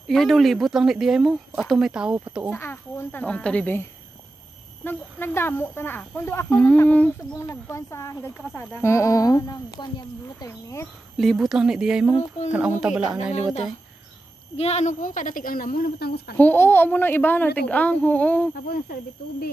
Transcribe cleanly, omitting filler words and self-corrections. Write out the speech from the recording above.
Iya daw libot lang ni diay mo. Ato may tao pa to. Sa akon tanan. Ang tadi be. Nagdamo ta na akon. Do ako nang takot subong nagkuan sa higad ka kasada. Oo. Nagkuan niya blue ternit. Libot lang ni diay mo. Tan-awon ta bala anay liwat ay. Ginaano ko kada tig-ang namo nabutang ko sa kanto. Oo, amo nang iba na tig-ang. Oo. Tapos nagserbi tubig.